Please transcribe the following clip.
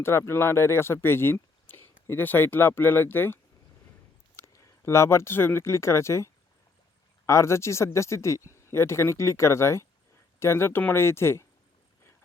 नंतर आपल्याला डायरेक्ट असा पेज येईल. इथे साईटला आपल्याला इथे लाभार्थी स्वयं क्लिक करायचे आहे. अर्जाची सद्यस्थिती या ठिकाणी क्लिक करायचं आहे. त्यानंतर तुम्हाला इथे.